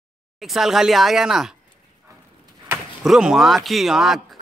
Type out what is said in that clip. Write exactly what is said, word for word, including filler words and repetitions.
एक साल खाली आ गया ना। रो माँ की आँख।